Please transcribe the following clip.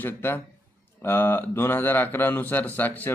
शकता, 2011 नुसार साक्षर.